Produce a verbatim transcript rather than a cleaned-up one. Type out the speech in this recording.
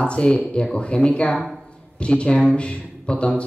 Práci jako chemika, přičemž potom,